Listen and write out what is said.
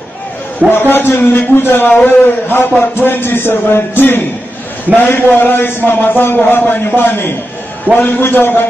Wakati nilikuja na wewe hapa 2017, naibu wa rais, mama zangu hapa nyumbani walikuja.